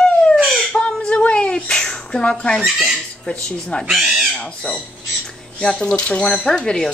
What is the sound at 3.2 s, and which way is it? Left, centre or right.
Speech, centre.